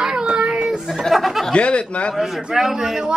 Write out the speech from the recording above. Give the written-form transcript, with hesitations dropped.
Wars. Get it, Matt. You're grounded.